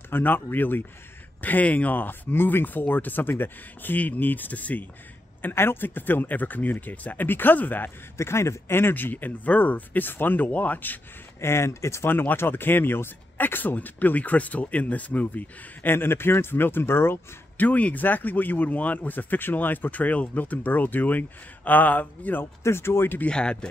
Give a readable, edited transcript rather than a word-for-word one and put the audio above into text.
Are not really paying off, moving forward to something that he needs to see. And I don't think the film ever communicates that. And because of that, the kind of energy and verve is fun to watch. And it's fun to watch all the cameos. Excellent Billy Crystal in this movie. And an appearance from Milton Berle, doing exactly what you would want with a fictionalized portrayal of Milton Berle doing. You know, there's joy to be had there.